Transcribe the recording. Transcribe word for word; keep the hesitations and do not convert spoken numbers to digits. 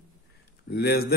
less than.